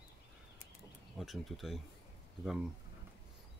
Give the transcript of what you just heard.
O czym tutaj Wam